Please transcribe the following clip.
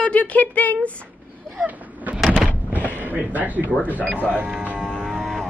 Go do kid things. Wait, it's actually gorgeous outside.